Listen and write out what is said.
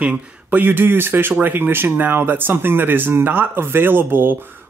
But you do use facial recognition now. That's something that is not available